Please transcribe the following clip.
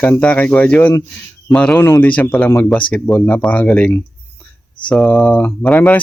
Kanta kay Kuya John. Marunong din siyang palang mag-basketball. Napakagaling. So, maraming maraming.